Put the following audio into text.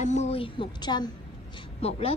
30, 100. Một lớp.